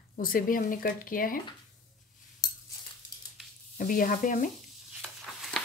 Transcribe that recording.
उसे भी हमने कट किया है। अभी यहाँ पे हमें